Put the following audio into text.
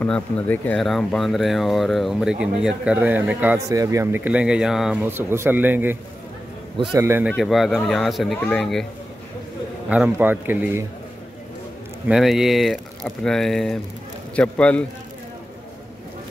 अपना अपना देखें एहराम बांध रहे हैं और उम्रे की नीयत कर रहे हैं। मिकात से अभी हम निकलेंगे, यहाँ हम उस गुसल लेंगे। गुसल लेने के बाद हम यहाँ से निकलेंगे हरम पाक के लिए। मैंने ये अपने चप्पल।